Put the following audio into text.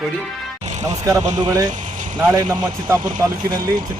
ನಮಸ್ಕಾರ ಬಂಧುಗಳೇ, ನಾಳೆ ನಮ್ಮ ಚಿತ್ತಾಪುರ ತಾಲೂಕಿನಲ್ಲಿ.